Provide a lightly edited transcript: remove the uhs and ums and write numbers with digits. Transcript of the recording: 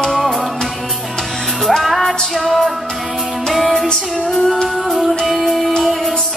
Me. Write your name into this.